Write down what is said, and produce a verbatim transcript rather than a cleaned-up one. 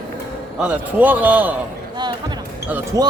아 나 조아가 아 카메라. 아 나 조아.